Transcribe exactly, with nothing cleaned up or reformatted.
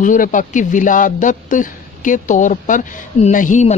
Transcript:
हुज़ूर पाक की विलादत के तौर पर नहीं।